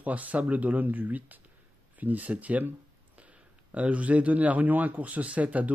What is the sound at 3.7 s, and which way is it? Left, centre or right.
Speech, right.